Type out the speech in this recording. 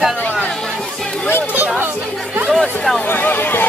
どうしたお前。